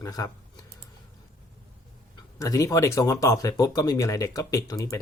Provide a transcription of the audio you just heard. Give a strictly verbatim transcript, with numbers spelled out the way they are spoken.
นะครับ ทีนี้พอเด็กส่งคำตอบเสร็จปุ๊บก็ไม่มีอะไรเด็กก็ปิดตรงนี้ไป